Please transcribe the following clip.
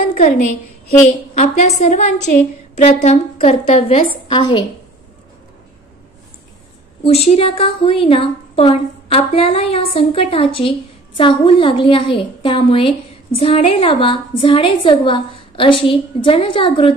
करणे हे आपल्या सर्वांचे प्रथम कर्तव्यच आहे. उशिरा का होईना पण आपल्याला या संकटाची चाहूल लागली आहे. त्यामुळे झाडे लावा, झाडे जगवा अशी जनजागृती.